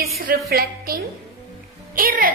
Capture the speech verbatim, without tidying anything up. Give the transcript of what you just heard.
Is reflecting.